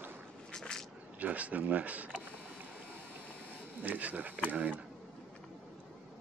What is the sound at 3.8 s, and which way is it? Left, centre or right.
Speech, right.